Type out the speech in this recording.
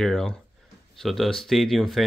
So the stadium fan.